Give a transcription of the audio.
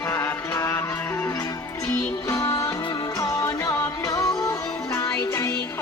อีกทั้งขอนอบน้อมกายใจ